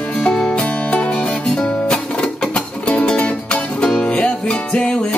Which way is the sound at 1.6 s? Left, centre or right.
Centre.